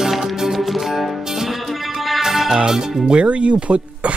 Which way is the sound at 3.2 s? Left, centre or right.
Right.